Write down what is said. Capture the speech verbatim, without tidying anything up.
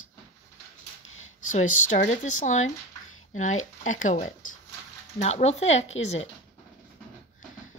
So I start at this line and I echo it. Not real thick, is it?